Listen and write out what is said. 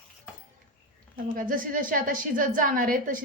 बघा, जशी जशी आता शिजत जाणार आहे तशी.